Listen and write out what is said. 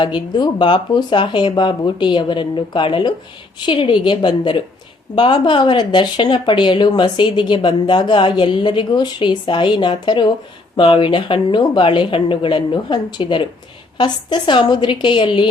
ಆಗಿದ್ದು ಬಾಪು ಸಾಹೇಬ ಬೂಟಿಯವರನ್ನು ಕಾಣಲು ಶಿರಡಿಗೆ ಬಂದರು. ಬಾಬಾ ಅವರ ದರ್ಶನ ಪಡೆಯಲು ಮಸೀದಿಗೆ ಬಂದಾಗ ಎಲ್ಲರಿಗೂ ಶ್ರೀ ಸಾಯಿನಾಥರು ಮಾವಿನ ಹಣ್ಣು, ಬಾಳೆಹಣ್ಣುಗಳನ್ನು ಹಂಚಿದರು. ಹಸ್ತ ಸಾಮುದ್ರಿಕೆಯಲ್ಲಿ.